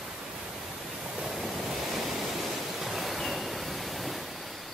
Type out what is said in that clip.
(no speech)